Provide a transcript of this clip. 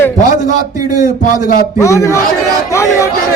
பாதுகாத்திடு, பாதுகாத்திடு.